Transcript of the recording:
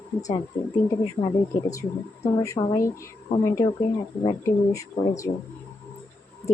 যাকগে, দিনটা বেশ ভালোই কেটেছিল। তোমরা সবাই কমেন্টে ওকে happy birthday wish করে যেও।